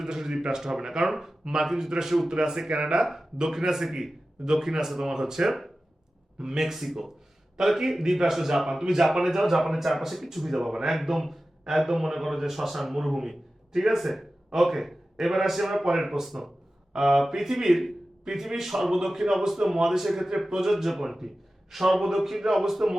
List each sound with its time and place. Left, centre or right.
0.0 s a man's voice: centre